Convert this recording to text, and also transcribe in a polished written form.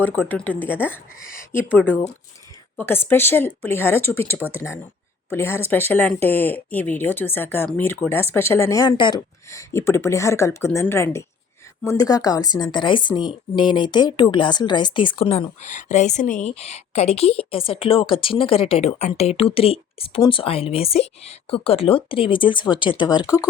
కొట్టుంటుంది కదా. ఇప్పుడు ఒక స్పెషల్ పులిహోర చూపించబోతున్నాను. పులిహోర స్పెషల్ అంటే ఈ వీడియో చూశాక మీరు కూడా స్పెషల్ అనే అంటారు. ఇప్పుడు పులిహోర కలుపుకుందాం రండి. ముందుగా కావాల్సినంత రైస్ని నేనైతే 2 గ్లాసులు రైస్ తీసుకున్నాను. రైస్ని కడిగి ఎసట్లో ఒక చిన్న గరిటెడు అంటే 2-3 స్పూన్స్ ఆయిల్ వేసి కుక్కర్లో 3 విజిల్స్ వచ్చేంత వరకు.